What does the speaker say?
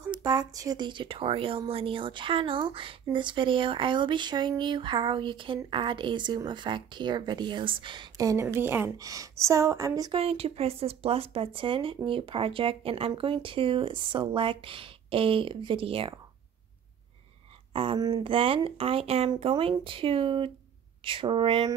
Welcome back to the Tutorial Millennial channel. In this video, I will be showing you how you can add a zoom effect to your videos in VN. So I'm just going to press this plus button, new project, and I'm going to select a video. Then I am going to trim